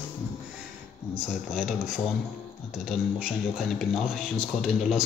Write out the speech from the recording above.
Dann ist halt weitergefahren. Hat er dann wahrscheinlich auch keine Benachrichtigungskarte hinterlassen.